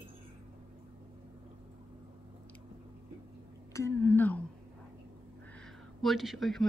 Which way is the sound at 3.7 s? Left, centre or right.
Centre.